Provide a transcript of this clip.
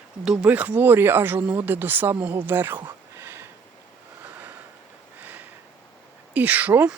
Дуби хворі аж оноде до самого верху. І що?